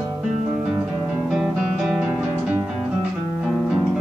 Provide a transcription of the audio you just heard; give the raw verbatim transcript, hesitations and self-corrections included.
(no speech)